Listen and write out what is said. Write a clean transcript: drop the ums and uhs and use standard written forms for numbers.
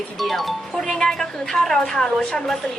ทีเดียว พูดง่ายๆก็คือถ้าเราทาโลชั่นวัสลีน